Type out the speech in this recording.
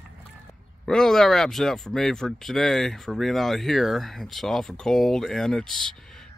Well, that wraps it up for me for today, for being out here. It's awful cold and it's